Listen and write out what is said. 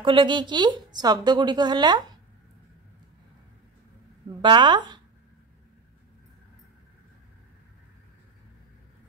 ଲଗେଇକି ଶବ୍ଦ ଗୁଡ଼ିକ ହେଲା ବା।